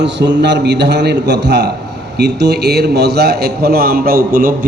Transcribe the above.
সুন্নাহর বিধানের কথা, কিন্তু এর মজা এখনো আমরা উপলব্ধি।